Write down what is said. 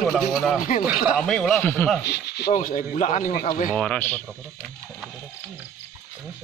Ulah ulah. Rame ulah kopi mah. Tong saya gulaan nih mah kabeh. Boros.